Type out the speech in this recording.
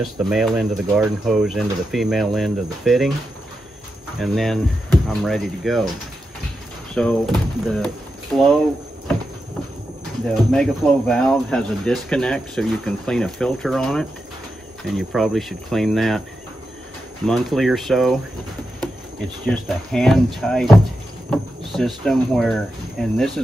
The male end of the garden hose into the female end of the fitting, and then I'm ready to go. So the Megaflo valve has a disconnect so you can clean a filter on it, and you probably should clean that monthly or so. It's just a hand tight system where, and this is